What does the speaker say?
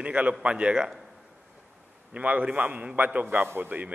Ni kalu panje gak, nyo maroh di makmum, baco gapo tok ime.